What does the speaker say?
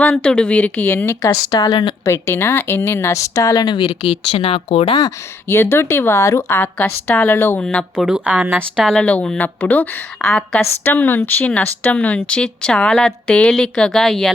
భగవంతుడు వీరికి ఎన్ని కష్టాలను పెట్టినా, ఎన్ని నష్టాలను వీరికి ఇచ్చినా కూడా ఎదుటి వారు ఆ కష్టాలలో ఉన్నప్పుడు, ఆ నష్టాలలో ఉన్నప్పుడు ఆ కష్టం నుంచి, నష్టం నుంచి చాలా తేలికగా.